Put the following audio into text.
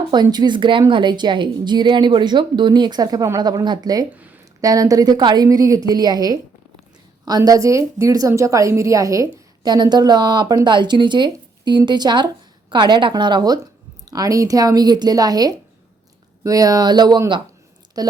25 gram घालायची आहे. जिरे आणि बडीशोप दोन्ही एकसारख्या प्रमाणात आपण घातले. त्यानंतर इथे काळी मिरी घेतलेली आहे, अंदाजे 1.5 चमचा काळी मिरी आहे. त्यानंतर आपण दालचिनीचे 3 ते 4 काड्या टाकणार आहोत. आणि इथे आम्ही घेतलेलं आहे लवंगा. तर